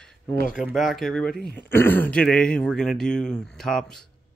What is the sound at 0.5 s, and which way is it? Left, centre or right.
A man's voice, centre.